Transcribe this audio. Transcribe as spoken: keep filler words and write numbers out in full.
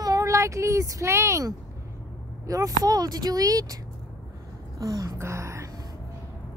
More likely he's playing. You're full. Did you eat? Oh, God.